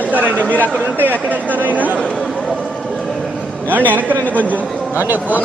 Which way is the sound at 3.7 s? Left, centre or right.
Right.